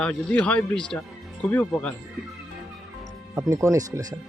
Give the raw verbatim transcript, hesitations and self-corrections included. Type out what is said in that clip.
যদি হয় ব্রিজটা খুবই উপকার হয়। আপনি কোন স্কুলে স্যার?